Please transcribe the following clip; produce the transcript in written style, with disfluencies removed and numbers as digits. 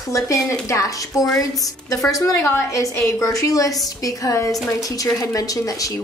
Clipin dashboards. The first one that I got is a grocery list because my teacher had mentioned that she